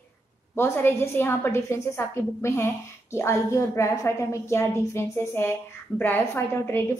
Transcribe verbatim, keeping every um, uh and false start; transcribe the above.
बहुत सारे जैसे यहाँ पर डिफरेंसेस आपकी बुक में हैं कि अलगी और ब्रायोफाइटा में क्या डिफरेंसेस है, ब्रायोफाइटा और टेरिडोफाइटा।